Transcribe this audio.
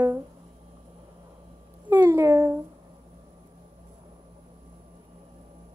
Hello.